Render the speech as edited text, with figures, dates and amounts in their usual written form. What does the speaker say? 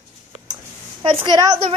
Let's get out the